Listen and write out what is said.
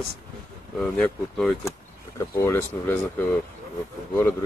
Някои от новите така по-лесно влезнаха в отбора, други.